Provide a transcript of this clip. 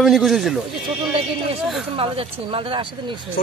নিখোঁজ হয়েছিল? ওই যে ছোটনটাকে নিয়ে এসে বলছে মালদা যাচ্ছি, মালদা আসাতে নিয়ে।